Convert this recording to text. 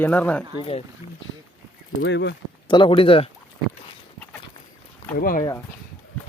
येणार नाही. ठीक आहे, हे बघ, हे बघ. चला कुठे जा. हे बघ, हया.